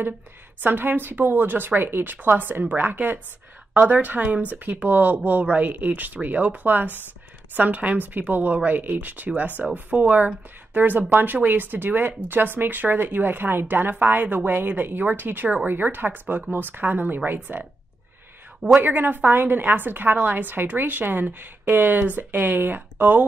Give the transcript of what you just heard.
Sometimes people will just write H plus in brackets. Other times people will write H3O plus. Sometimes people will write H2SO4. There's a bunch of ways to do it. Just make sure that you can identify the way that your teacher or your textbook most commonly writes it. What you're going to find in acid catalyzed hydration is a OH